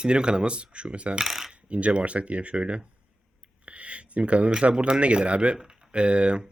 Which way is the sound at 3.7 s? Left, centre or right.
Right.